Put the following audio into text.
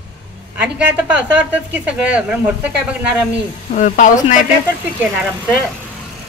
आणि काय आता पावसावरच की सगळं, म्हणजे मोठं काय बघणार आम्ही? होय, पाऊस नाही पडला तर पीक येणार आमचं.